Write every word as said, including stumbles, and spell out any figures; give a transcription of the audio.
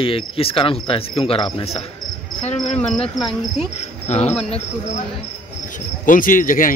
ये किस कारण होता है, क्यों करा आपने ऐसा? सर, मैंने मन्नत मांगी थी, हाँ। तो मन्नत पूरी हुई है। अच्छा, कौन सी जगह?